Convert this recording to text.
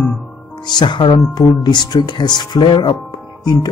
Saharanpur district has flared up into